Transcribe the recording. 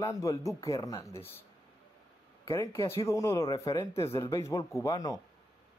Orlando el Duque Hernández. ¿Creen que ha sido uno de los referentes del béisbol cubano?